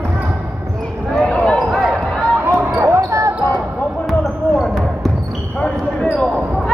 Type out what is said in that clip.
Don't put it on the floor in there. Turn it to the middle.